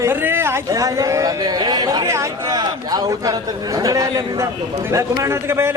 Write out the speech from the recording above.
ಬರ್ರಿ ಆಯ್ತು, ಬರ್ರಿ ಆಯ್ತು. ಕುಮಾರಣ್ಣ.